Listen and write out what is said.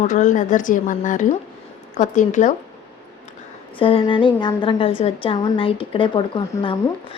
3 రోజులు నిద్ర చేయమన్నారు కొత్త ఇంట్లో. సరేనని ఇంక అందరం కలిసి వచ్చాము. నైట్ ఇక్కడే పడుకుంటున్నాము.